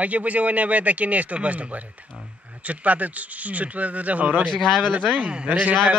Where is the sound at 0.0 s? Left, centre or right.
Right.